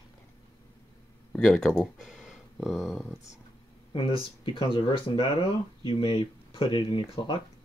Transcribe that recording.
We got a couple. When this becomes reversed in battle, you may put it in your clock.